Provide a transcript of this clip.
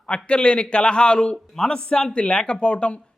అక్కర్లేని కలహాలు, మనశ్శాంతి లేకపోవటం.